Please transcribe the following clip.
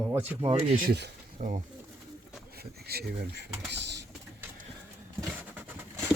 Açık mavi, yeşil. Tamam. Felix şey vermiş Felix.